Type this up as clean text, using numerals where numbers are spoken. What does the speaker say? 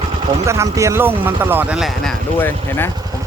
ผมก็ทำเตียนโล่งมันตลอดนั่นแหละเนี่ยดูเลยเห็นนะผม